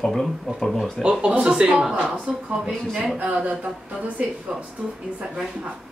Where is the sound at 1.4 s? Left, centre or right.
Centre.